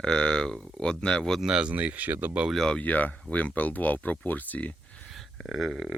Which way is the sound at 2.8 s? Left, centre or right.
Left.